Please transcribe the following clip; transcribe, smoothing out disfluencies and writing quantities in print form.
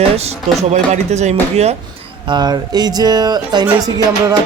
তো সবাই বাড়িতে যাইমু গিয়া। আর এই যে তাই নিয়েছি গিয়ে আমরা রাত।